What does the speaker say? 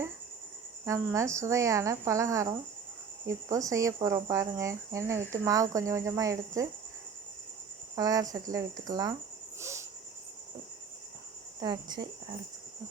நம்ம சுவையான பலகாரம் இப்போ செய்ய போகிறோம் பாருங்கள். எண்ணெய் விட்டு மாவு கொஞ்சம் கொஞ்சமாக எடுத்து பலகார சட்டியில் விட்டுக்கலாம். வச்சு அடுத்து.